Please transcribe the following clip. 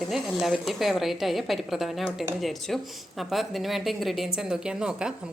എല്ലാവരുടെയും ഫേവറേറ്റായ പരിപ്രഥമനാവട്ടെ എന്ന് വിചാരിച്ചു. അപ്പോൾ ഇതിന് വേണ്ട ഇൻഗ്രീഡിയൻസ് എന്തൊക്കെയാണെന്ന് നോക്കാം.